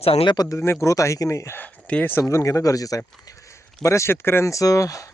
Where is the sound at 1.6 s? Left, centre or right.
Left.